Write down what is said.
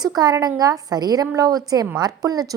కారణంగా శరీరంలో వచ్చే మార్పులను.